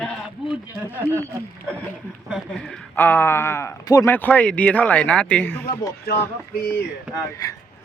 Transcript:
พูดอย่างนั้น พูดไม่ค่อยดีเท่าไหร่นะติ ทุกระบบจอก็ฟรี